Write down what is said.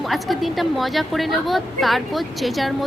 আজকের দিনটা মজা করে নেব, তারপর যে যার।